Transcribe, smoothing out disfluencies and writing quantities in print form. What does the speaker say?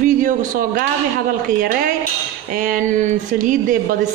Videoga soo gaabi, hadalka yareey, saliiday badis.